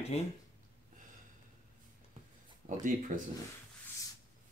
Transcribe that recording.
18. I'll deprison it.